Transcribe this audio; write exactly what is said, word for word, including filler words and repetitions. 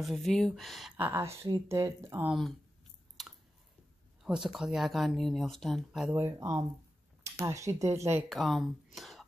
Review. I actually did, um, what's it called? Yeah, I got new nails done, by the way. Um, I actually did like, um,